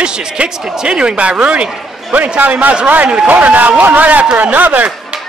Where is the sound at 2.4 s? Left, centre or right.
Right.